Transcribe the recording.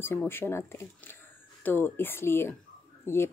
से मोशन आते हैं, तो इसलिए ये।